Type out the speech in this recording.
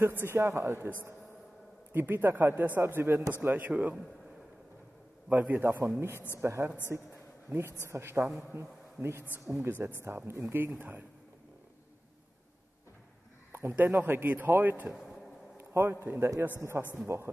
40 Jahre alt ist. Die Bitterkeit deshalb, Sie werden das gleich hören, weil wir davon nichts beherzigt, nichts verstanden, nichts umgesetzt haben. Im Gegenteil. Und dennoch, er geht heute in der ersten Fastenwoche,